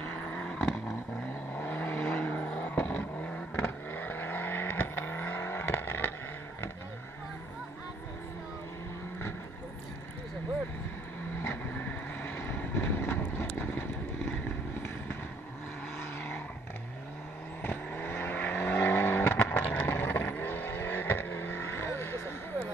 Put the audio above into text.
El polvo hace sombra. Pisa fuerte.